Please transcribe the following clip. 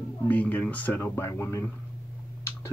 Getting set up by women to